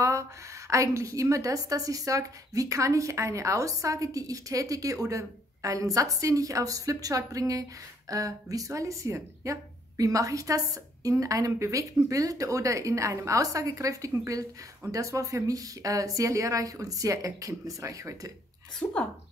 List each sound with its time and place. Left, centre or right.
0.7 s a woman's voice: right
18.8 s speech: left